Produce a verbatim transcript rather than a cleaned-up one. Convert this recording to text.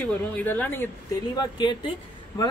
வரும், இதெல்லாம் நீங்கள் தெளிவாக கேட்டு.